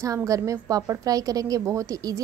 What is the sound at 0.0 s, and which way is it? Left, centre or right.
A woman's voice, right.